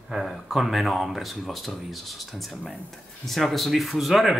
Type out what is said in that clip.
con meno ombre sul vostro viso sostanzialmente. Insieme a questo diffusore.